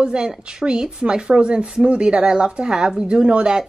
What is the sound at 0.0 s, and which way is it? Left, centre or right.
Speech, right.